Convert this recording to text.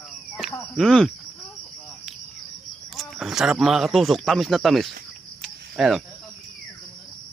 Ang sarap, mga katusok, tamis na tamis. Ayan o.